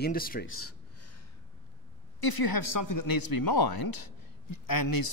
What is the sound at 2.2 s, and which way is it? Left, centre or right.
A man's voice, left.